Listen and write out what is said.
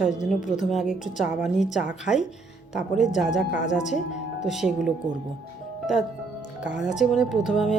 তাই জন্য প্রথমে আগে একটু চা বানিয়ে চা খাই, তারপরে যা যা কাজ আছে তো সেগুলো করব। তা কাজ আছে মানে প্রথমে আমি